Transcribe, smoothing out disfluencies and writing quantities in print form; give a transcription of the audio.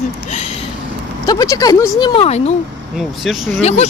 Та почекай, ну знімай, ну. Ну, все ж уже Я хочу.